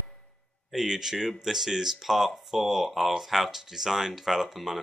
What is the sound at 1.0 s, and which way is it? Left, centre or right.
Speech, centre.